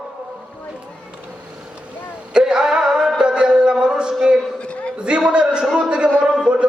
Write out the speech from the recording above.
এই আয়াতটা দিয়ে আল্লাহ মানুষকে জীবনের শুরু থেকে মরণ পর্যন্ত।